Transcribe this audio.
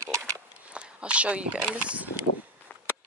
I'll show you guys.